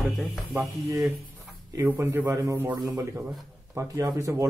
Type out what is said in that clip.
लेते हैं। बाकी ये ए ओपन के बारे में और मॉडल नंबर लिखा हुआ है। बाकी आप इसे वॉल।